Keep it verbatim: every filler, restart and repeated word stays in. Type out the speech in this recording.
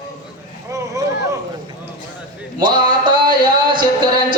मग आता या शेतकऱ्यांच्या.